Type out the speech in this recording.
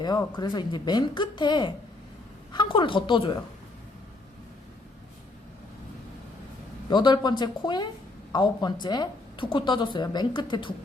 그래서 이제 맨 끝에 한 코를 더 떠줘요. 여덟 번째 코에 아홉 번째 두 코 떠줬어요. 맨 끝에 두.